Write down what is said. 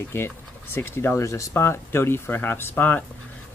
It. $60 a spot, 30 for a half spot.